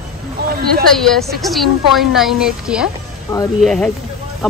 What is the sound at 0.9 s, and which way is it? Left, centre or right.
Speech, centre.